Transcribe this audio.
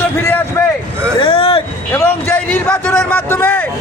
ফিরে আসবে এবং যেই নির্বাচনের মাধ্যমে।